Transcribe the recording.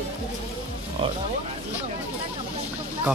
और।